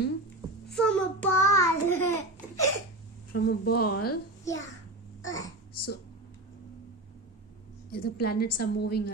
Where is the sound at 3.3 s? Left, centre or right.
Left.